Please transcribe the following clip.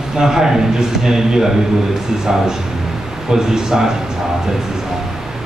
那害人就是现在越来越多的自杀的行为，或者是杀警察再自杀。